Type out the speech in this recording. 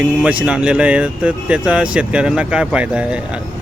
Machine आणलेलं आहे, तर त्याचा शेतकऱ्यांना काय फायदा आहे?